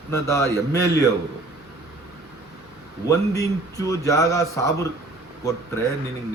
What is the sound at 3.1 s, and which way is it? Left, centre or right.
A man's voice, centre.